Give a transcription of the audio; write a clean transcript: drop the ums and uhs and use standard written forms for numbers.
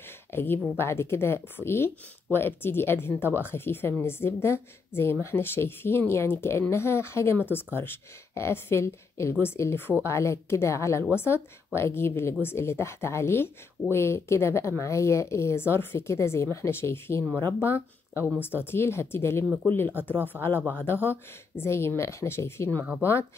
أجيبه بعد كده فوقيه وابتدي ادهن طبقة خفيفة من الزبدة زي ما إحنا شايفين، يعني كأنها حاجة ما تذكرش. اقفل الجزء اللي فوق على كده على الوسط، وأجيب الجزء اللي تحت عليه، وكده بقى معايا ظرف كده زي ما إحنا شايفين مربع أو مستطيل. هبتدي الم كل الأطراف على بعضها زي ما إحنا شايفين مع بعض.